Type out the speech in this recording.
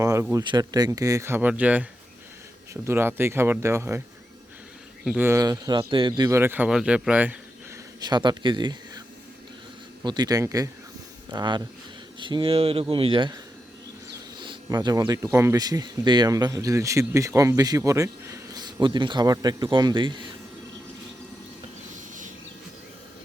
আর গুলশার ট্যাঙ্কে খাবার যায়, শুধু রাতেই খাবার দেওয়া হয়। রাতে দুইবারে খাবার যায় প্রায় 7-8 কেজি প্রতি ট্যাঙ্কে। আর শিঙেও এরকমই যায়, মাঝে মধ্যে একটু কম বেশি দেই আমরা। যেদিন শীত বেশি কম বেশি পড়ে ওই দিন খাবারটা একটু কম দিই।